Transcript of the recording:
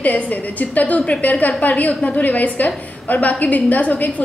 Test दे दे, जितना तू prepare कर पा रही है उतना तू रिवाइज कर और बाकी बिंदास होकर एक।